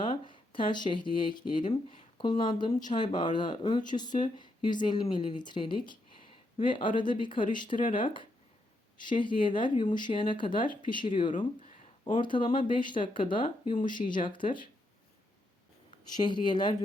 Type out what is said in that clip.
Tel şehriye ekleyelim. Kullandığım çay bardağı ölçüsü 150 mililitrelik ve arada bir karıştırarak şehriyeler yumuşayana kadar pişiriyorum. Ortalama 5 dakikada yumuşayacaktır. Şehriyeler.